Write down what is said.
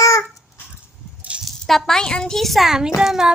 ต่อไปอันที่สามที่จะมา